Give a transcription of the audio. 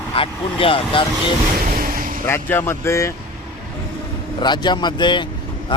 आटपून घ्या, कारण की राज्यामध्ये.